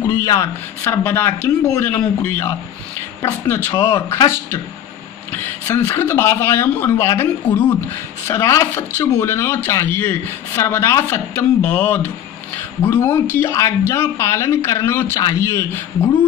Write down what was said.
कुर्यात्? सर्वदा किं भोजनं कुर्यात्? प्रश्न 6 षष्ठ संस्कृत भाषायाम् अनुवादं कुरुत। सदा सच बोलना चाहिए। सर्वदा सत्यं वद। गुरुओं की आज्ञा पालन करना चाहिए। गुरु।